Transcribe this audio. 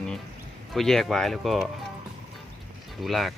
นี้ก็แยกไว้แล้วก็ ดูราก